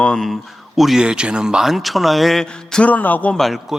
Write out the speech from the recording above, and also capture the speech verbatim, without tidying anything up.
우리의 죄는 만천하에 드러나고 말 거예요.